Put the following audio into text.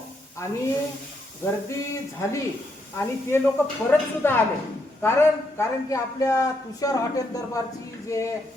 आणि गर्दी झाली आणि ते लोक परत सुद्धा आले, कारण की आपल्या तुषार हॉटेल दरबारची जे.